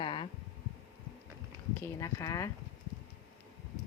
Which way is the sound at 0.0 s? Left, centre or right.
Centre.